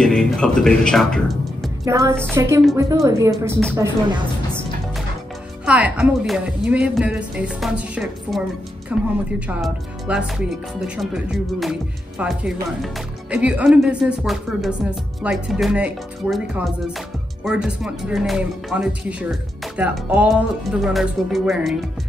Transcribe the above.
Beginning of the Beta chapter. Now let's check in with Olivia for some special announcements. Hi, I'm Olivia. You may have noticed a sponsorship form Come Home With Your Child last week for the Trumpet Jubilee 5K run. If you own a business, work for a business, like to donate to worthy causes, or just want your name on a t-shirt that all the runners will be wearing,